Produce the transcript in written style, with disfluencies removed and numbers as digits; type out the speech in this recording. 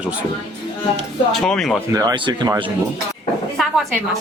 줬어요. 처음인 것 같은데, 아이스 이렇게 많이 준 거. 사과 제일 맛있어.